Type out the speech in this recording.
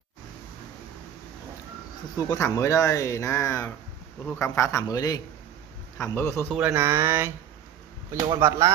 Su Su có thảm mới đây nào. Su Su khám phá thảm mới đi. Thảm mới của Su Su đây này. Có nhiều con vật lắm.